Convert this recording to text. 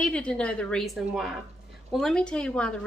Needed to know the reason why. Well, let me tell you why the